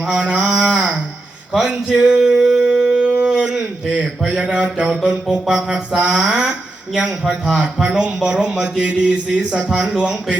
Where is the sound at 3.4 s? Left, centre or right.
Centre.